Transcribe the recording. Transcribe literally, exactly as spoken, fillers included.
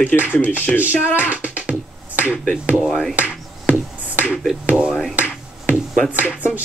Think you have too many shoes. Shut up! Stupid boy. Stupid boy. Let's get some.